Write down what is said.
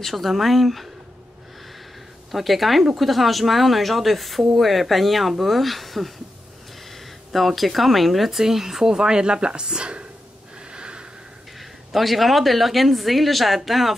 Des choses de même. Donc, il y a quand même beaucoup de rangements. On a un genre de faux panier en bas. Donc, quand même, là, tu sais, faux vert, il y a de la place. Donc, j'ai vraiment hâte de l'organiser. Là, j'attends, en